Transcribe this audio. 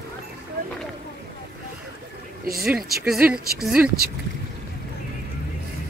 Зюльчик, зюльчик, зюльчик.